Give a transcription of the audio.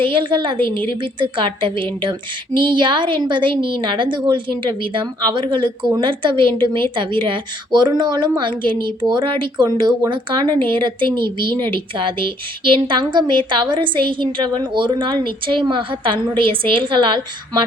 செயல்கள் அதை நிரூபித்து காட்ட வேண்டும். நீ யார் என்பதை நீ நடந்து கொள்கின்ற விதம் அவர்களுக்கு உணர்த்த வேண்டுமே தவிர ஒரு நாளும் அங்கே நீ போராடி கொண்டு உனக்கான நேரத்தை நீ வீணடிக்காதே. என் தங்கமே, தவறு செய்கின்றவன் ஒரு நாள் நிச்சயமாக தன்னுடைய செயல்களால்.